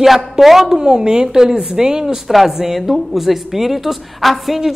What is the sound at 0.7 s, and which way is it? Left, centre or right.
A woman's voice, centre.